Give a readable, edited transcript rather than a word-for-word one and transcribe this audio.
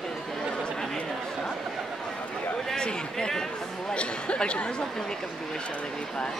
Sí, m'ho va dir, perquè no és el primer que em diu això de gripar.